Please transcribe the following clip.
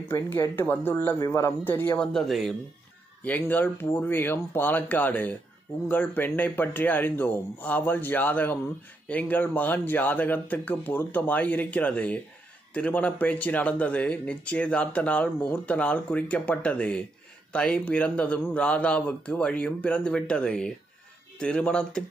பெண் கேட்டு வந்துள்ள விவரம் தெரிய வந்தது. எங்கள் பூர்வீகம் பாலக்காடு. உங்கள் பெண்ணை பற்றி அறிந்தோம். அவள் ஜாதகம் எங்கள் மகன் ஜாதகத்துக்கு பொருத்தமாய் இருக்கிறது. திருமண பேச்சு நடந்தது. நிச்சயதார்த்த நாள் முகூர்த்த நாள் குறிக்கப்பட்டது. தை பிறந்ததும் ராதாவுக்கு வழியும் பிறந்துவிட்டது. திருமணத்துக்கு.